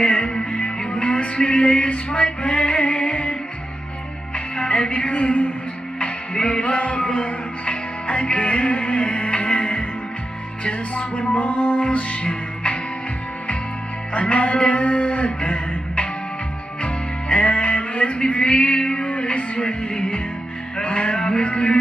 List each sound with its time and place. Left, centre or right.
0.0 s music: left
0.3 s music: left
1.1 s music: left
4.6 s music: left
5.0 s a man's voice: left
6.5 s music: left
11.1 s music: left
14.2 s music: left
20.8 s music: left